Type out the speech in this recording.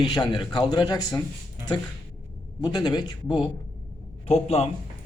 Değişenleri kaldıracaksın. Tık. Bu ne demek? Bu toplam.